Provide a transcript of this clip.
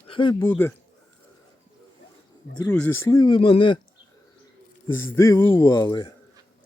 Хай буде. Друзі, сливи мене здивували.